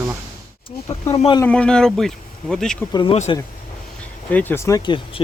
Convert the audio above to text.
Ну, так нормально можна і робити. Водичку приносять. Эти снеки чи